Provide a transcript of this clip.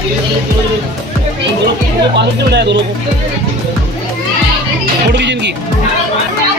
दोनों को पास में बिठाया, दोनों को फोटो खींची इनकी।